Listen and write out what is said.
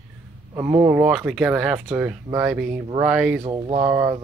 I'm more than likely going to have to maybe raise or lower